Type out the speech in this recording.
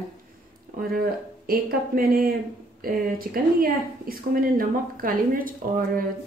और 1 कप मैंने चिकन लिया है। इसको मैंने नमक, काली मिर्च और